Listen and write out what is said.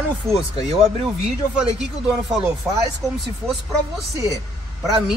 No Fusca. E eu abri o vídeo, eu falei, o que que o dono falou? Faz como se fosse pra você. Pra mim.